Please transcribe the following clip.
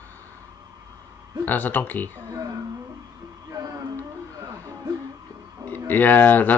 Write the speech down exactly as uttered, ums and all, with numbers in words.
There's a donkey. Yeah, that.